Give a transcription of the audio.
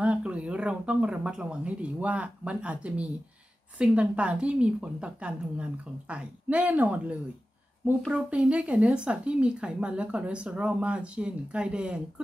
มากเลยเราต้องระมัดระวังให้ดีว่ามันอาจจะมี สิ่งต่างๆที่มีผลต่อการทำงานของไตแน่นอนเลย หมู่โปรตีนได้แก่เนื้อสัตว์ที่มีไขมันและคอเลสเตอรอลมากเช่นไก่แดง